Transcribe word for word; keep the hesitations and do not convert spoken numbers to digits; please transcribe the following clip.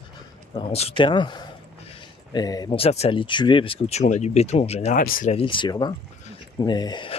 en souterrain. Et bon, certes, c'est à l'étuvée, parce qu'au-dessus, on a du béton en général, c'est la ville, c'est urbain. Mais.